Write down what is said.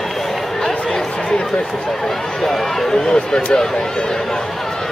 She's in Twitch or something. The Lewisburg girls anchoring right now.